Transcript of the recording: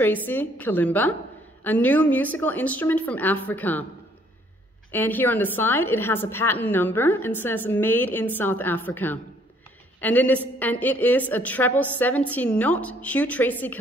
Tracey Kalimba, a new musical instrument from Africa. And here on the side, it has a patent number and says made in South Africa. And it is a treble 17 note Hugh Tracey.